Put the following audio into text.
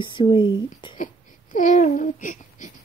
Sweet.